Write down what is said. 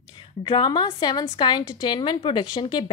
Drama seven sky entertainment production के।